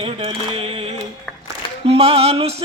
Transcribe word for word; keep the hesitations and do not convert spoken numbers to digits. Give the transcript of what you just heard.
वेडले माणूस.